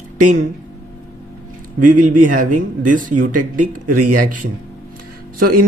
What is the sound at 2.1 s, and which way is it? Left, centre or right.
Speech, right.